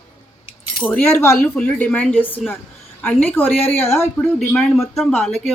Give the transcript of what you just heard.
Courier వాళ్ళు full demand చేస్తున్నారు. అన్నీ కొరియర్ కదా, ఇప్పుడు డిమాండ్ మొత్తం వాళ్ళకే.